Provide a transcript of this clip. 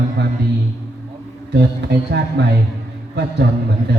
ความดี เกิดในชาติใหม่ก็จนเหมือนเดิม